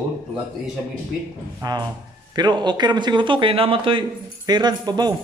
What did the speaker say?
Tugat sa bitbit. Ah. Pero okay raman siguro to kay naman to'y clearance babaw.